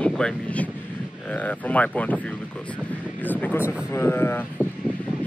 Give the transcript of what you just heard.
By me, from my point of view, because it's because of.